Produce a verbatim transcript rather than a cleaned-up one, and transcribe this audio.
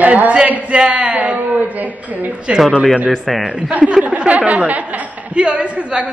Addicted. So addicted. Totally understand. I was like, He always comes back with